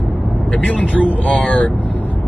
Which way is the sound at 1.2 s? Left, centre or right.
Left.